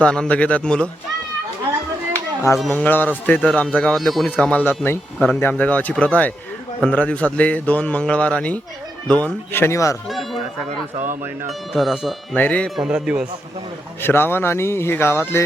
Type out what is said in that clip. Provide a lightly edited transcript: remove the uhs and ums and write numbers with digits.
आनंद घेत आहेत मुलं. आज मंगळवार असते तर आमच्या गावातले कोणीच कामाला जात नाही, कारण ते आमच्या गावाची प्रथा आहे, 15 दिवसातले 2 मंगळवार आणि 2 शनिवार. असं करून सव्वा महिना. तर असं नाही रे, 15 दिवस श्रावण आणि हे गावातले.